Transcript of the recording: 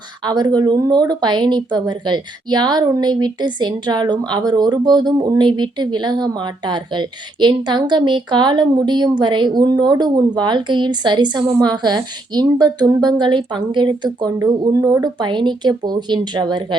அவர்கள் உன்னோடு பயணிப்பவர்கள். யார் உன்னை விட்டு சென்றாலும் அவர் ஒருபோதும் உன்னை விட்டு விலக மாட்டார்கள். என் தங்கமே, காலம் முடியும் வரை உன்னோடு உன் வாழ்க்கையில் சரிசமமாக இன்ப துன்பங்களை பங்கெடுத்து கொண்டு உன்னோடு பயணிக்கப் போகின்றவர்கள்.